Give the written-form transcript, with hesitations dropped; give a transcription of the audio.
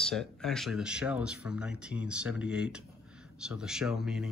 Set. Actually, the shell is from 1978. So the shell meaning